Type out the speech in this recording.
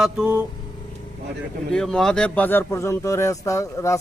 Two Mahadev বাজার পর্যন্ত রাস্তা।